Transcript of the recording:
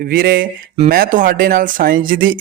ویرے، میں تہاڈے نال سائیں جی دی۔